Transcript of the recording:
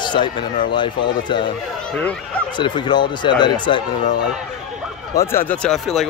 Excitement in our life all the time. Who? Said if we could all just have that excitement in our life. A lot of times that's how I feel like.